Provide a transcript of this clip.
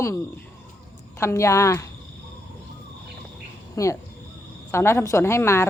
ม ทำยา เนี่ย สาวน้อยทำสวนให้มา